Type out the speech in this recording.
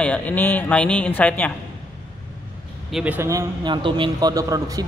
Ya, ini, nah ini insight-nya. Dia biasanya nyantumin kode produksi.